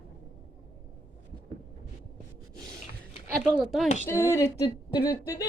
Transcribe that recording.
Ə, bala danış da.